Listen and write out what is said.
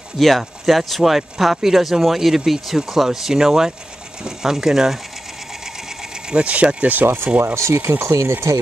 Yeah, that's why Poppy doesn't want you to be too close. You know what? Let's shut this off a while so you can clean the table.